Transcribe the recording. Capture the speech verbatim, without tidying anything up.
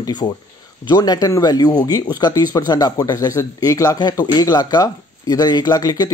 जो net earn value होगी उसका तीस परसेंट आपको टैक्स, जैसे एक लाख है तो एक लाख का इधर एक लाख लिख के।